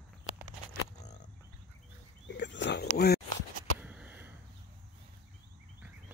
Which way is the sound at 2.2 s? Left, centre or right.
Left.